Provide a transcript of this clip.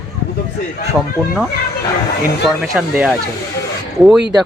সম্পূর্ণ ইনফরমেশান দেয়া আছে। ওই দেখো।